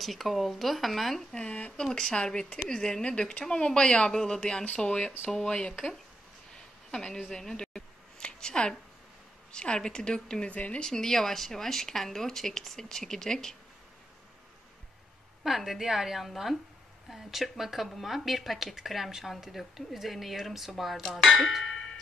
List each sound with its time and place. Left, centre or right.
0.0 s a woman's voice: centre
1.3 s speech: left
1.9 s speech: centre
4.4 s speech: centre
6.5 s a sound: centre
9.5 s speech: centre
10.5 s speech: left
10.8 s speech: centre
15.4 s a woman's voice: centre
21.5 s a sound: centre